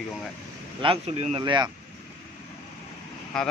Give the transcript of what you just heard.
Lock சொல்லியிருந்தேன் இல்லையா, அதை.